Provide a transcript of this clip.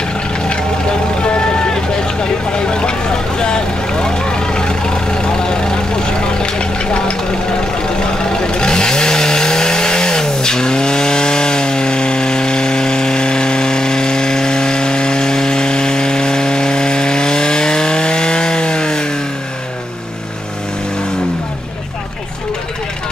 Ten útok, teď vidím Bčka vypadají velmi dobře, ale na koši máme Lešíka, který.